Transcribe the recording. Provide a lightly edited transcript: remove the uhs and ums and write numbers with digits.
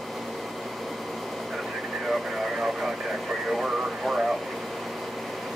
62 Okanagan, I'll contact for you. We're out.